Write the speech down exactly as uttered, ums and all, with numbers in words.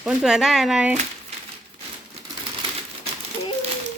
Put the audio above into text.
คนสวยได้อะไร